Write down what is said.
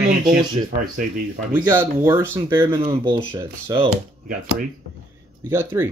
Bullshit. Probably say these. We got worse than bare minimum bullshit. So we got three. We got three.